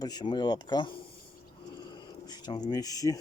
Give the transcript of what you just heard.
Zobaczcie, moja łapka się tam wmieści.